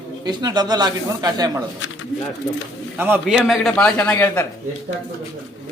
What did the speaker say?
ಇಷ್ಟನ್ನ ಡಬ್ಬದಲ್ಲಿ ಹಾಕಿಟ್ಕೊಂಡು ಕಷಾಯ ಮಾಡೋದು. ನಮ್ಮ BM Hegde ಭಾಳ ಚೆನ್ನಾಗಿ ಹೇಳ್ತಾರೆ.